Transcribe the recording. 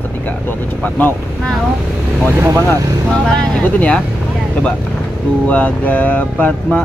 Ketika atau cepat mau? Mau. Mau aja, mau banget. Mau banget. Ikutin ya. Ya. Coba. Tuaga Padma.